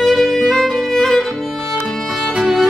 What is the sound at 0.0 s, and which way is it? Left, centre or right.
Music, centre.